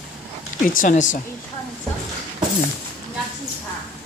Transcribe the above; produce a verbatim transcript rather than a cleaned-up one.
이천 했어. 이천 했어? 응. 약식.